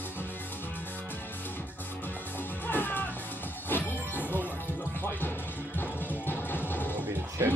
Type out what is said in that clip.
I'll be the check.